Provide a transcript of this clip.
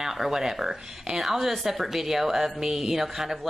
Out or whatever. And I'll do a separate video of me, you know, kind of